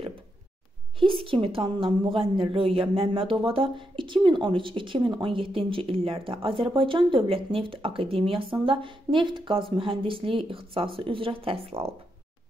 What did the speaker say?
Hiss kimi tanınan müğənni Röya Məmmədova da 2013-2017-ci illərdə Azərbaycan Dövlət Neft Akademiyasında neft-qaz mühəndisliyi ixtisası üzrə təhsil alıb.